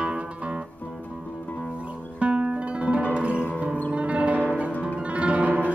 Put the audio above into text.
(no speech)